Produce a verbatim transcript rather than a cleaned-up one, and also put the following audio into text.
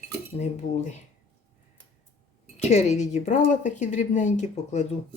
Не були. Чері відібрала такі дрібненькі, покладу.